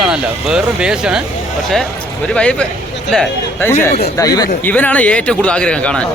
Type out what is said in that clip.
കാണാനല്ല, വെറും വേസ്റ്റാണ്. പക്ഷേ ഒരു വൈബ് അല്ലേ? ഇവനാണ് ഏറ്റവും കൂടുതൽ ആഗ്രഹം കാണാൻ.